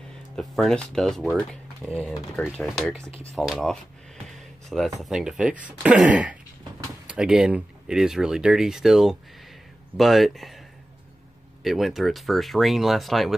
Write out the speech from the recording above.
The furnace does work, and the grate's right there because it keeps falling off. So that's the thing to fix. Again, it is really dirty still, but it went through its first rain last night with